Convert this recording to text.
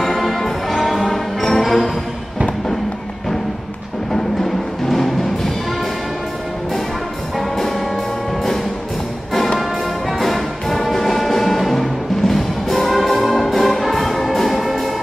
(no speech)